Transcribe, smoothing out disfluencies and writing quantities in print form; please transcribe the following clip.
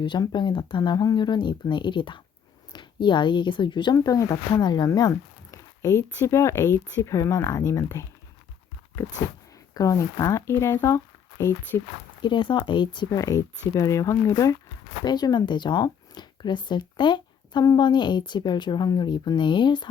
유전병이 나타날 확률은 2분의 1이다. 이 아이에게서 유전병이 나타나려면 H별, H별만 아니면 돼. 그치? 그러니까 1에서 H별, H별의 확률을 빼주면 되죠. 그랬을 때 3번이 H별 줄 확률 2분의 1,